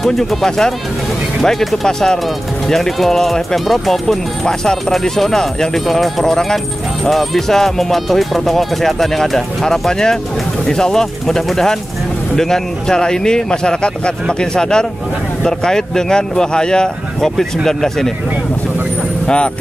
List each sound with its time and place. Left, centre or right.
0.0 s speech: centre
19.2 s speech: centre